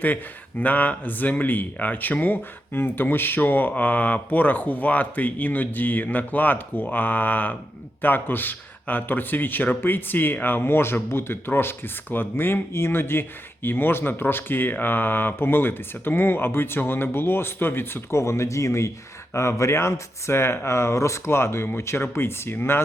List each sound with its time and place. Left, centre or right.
0.6 s speech: left
18.1 s speech: left
19.3 s speech: left
20.7 s speech: left
21.2 s speech: left